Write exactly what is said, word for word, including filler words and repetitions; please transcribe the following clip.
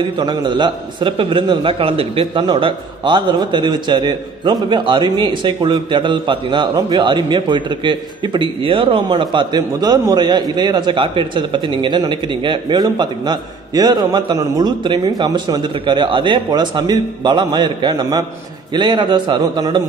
தொடங்கினதுல சிறப்பு விருந்தினராக கலந்துக்கிட்டு தன்னோட ஆதரவை தெரிவிச்சாரு. ரொம்பவே அருமையாக இசைக்குழு தேடல் பார்த்தீங்கன்னா ரொம்பவே அருமையாக போயிட்டு இருக்கு. இப்படி ஏ ரோமானை பார்த்து முதல் முறையா இளையராஜா காப்பி அடிச்சதை பத்தி நீங்க என்ன நினைக்கிறீங்க? மேலும் பார்த்தீங்கன்னா ஏ ரோமான் தன்னோட முழு திறமையும் காமிச்சு வந்துட்டு இருக்காரு. அதே போல சமீர் பலமா இருக்க நம்ம இளையராஜா சாரும் தன்னோட